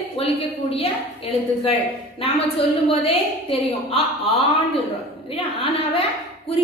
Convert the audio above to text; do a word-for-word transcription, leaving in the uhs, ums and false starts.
ஒலிக்கக்கூடிய எழுத்துக்கள் நாம சொல்லும் போதே தெரியும். அ ஆன்னு சொல்றோம் இல்லையா? ஆனாவ குறி.